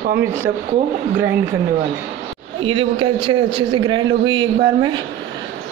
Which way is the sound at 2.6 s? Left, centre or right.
Right.